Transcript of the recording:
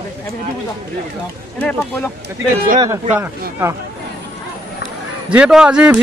Happy পূজা। এনেই এপাক গৈ লওঁ। যিহেতু আজি।